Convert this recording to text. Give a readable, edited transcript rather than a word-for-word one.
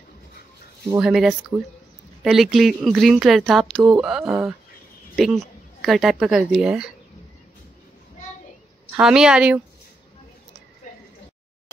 वो है मेरा स्कूल। पहले ग्रीन कलर था, अब तो पिंक का टाइप का कर दिया है। हाँ मैं आ रही हूँ।